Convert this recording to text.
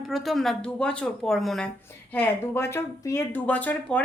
প্রথম না, 2 বছর পর মনে হয়। হ্যাঁ, 2 বছর, বিয়ের 2 বছর পর।